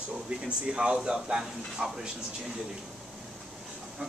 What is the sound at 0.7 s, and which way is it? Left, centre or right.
Speech, centre.